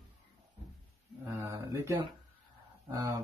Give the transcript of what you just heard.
Lekin.